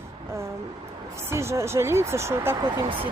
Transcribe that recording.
Всі жаліються, що отак от їм.